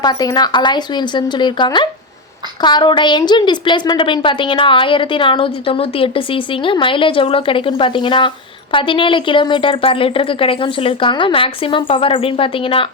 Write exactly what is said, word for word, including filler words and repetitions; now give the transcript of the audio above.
பார்த்தீங்கன்னா அலாய்ஸ் வீல்ஸ்ன்னு சொல்லியிருக்காங்க. காரோட என்ஜின் டிஸ்பிளேஸ்மெண்ட் அப்படின்னு பார்த்தீங்கன்னா ஆயிரத்தி நானூற்றி தொண்ணூற்றி எட்டு சிசிங்க. மைலேஜ் எவ்வளோ கிடைக்கும்னு பார்த்தீங்கன்னா பதினேழு கிலோமீட்டர் பர் லிட்டருக்கு கிடைக்கும்னு சொல்லியிருக்காங்க. மேக்ஸிமம் பவர் அப்படின்னு பார்த்தீங்கன்னா.